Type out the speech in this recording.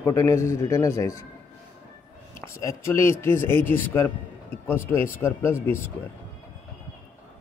Hypotenuse is written as h. So actually it is h square equals to a square plus b square.